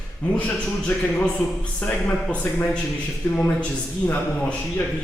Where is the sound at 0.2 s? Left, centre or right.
Centre.